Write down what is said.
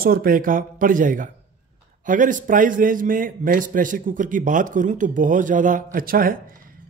रुपये का पड़ जाएगा। अगर इस प्राइस रेंज में मैं इस प्रेशर कुकर की बात करूं तो बहुत ज़्यादा अच्छा है।